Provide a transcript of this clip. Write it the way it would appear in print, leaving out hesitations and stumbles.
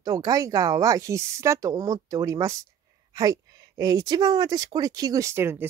とガイガーは必須だと思っております。はい。一番私これ危惧してるんで